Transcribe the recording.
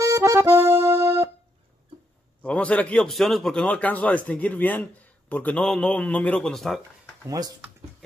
Vamos a hacer aquí opciones porque no alcanzo a distinguir bien, porque no miro cuando está como es.